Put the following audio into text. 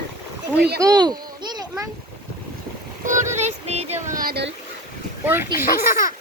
Uy ko. Dili man. For today's video, mga idol. 40 days.